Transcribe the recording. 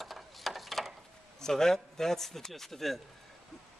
So that's the gist of it.